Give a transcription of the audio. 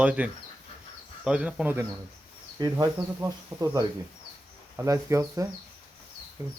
10 দিন, 10 দিন 15 দিন মনে হয়। ঈদ হয়েছে হচ্ছে তোমার 17 তারিখে, তাহলে আজকে হচ্ছে।